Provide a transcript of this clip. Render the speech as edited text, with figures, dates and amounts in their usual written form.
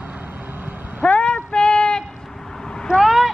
Perfect. Trot.